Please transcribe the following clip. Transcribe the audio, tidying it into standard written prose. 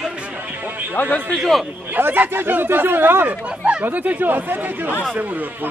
Ya gazeteci o. Gazeteci o. Gazeteci o ya. Gazeteci o. Gazeteci o. Polise vuruyor.